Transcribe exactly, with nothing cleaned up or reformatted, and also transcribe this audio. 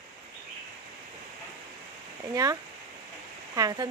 Đấy nhá. Hàng thân.